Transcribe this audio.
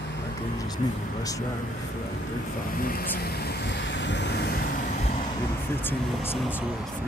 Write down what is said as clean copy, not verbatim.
Like it was just me and the bus driver for like 35 minutes. Maybe 15 minutes into it,